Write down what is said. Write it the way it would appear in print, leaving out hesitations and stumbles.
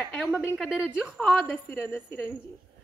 É uma brincadeira de roda, ciranda, cirandinha.